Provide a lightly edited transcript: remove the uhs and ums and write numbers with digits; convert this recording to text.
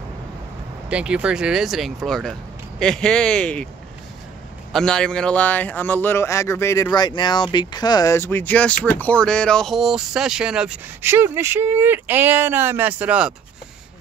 Thank you for visiting Florida. Hey, hey. I'm not even gonna lie, I'm a little aggravated right now because we just recorded a whole session of shooting the sheet and I messed it up.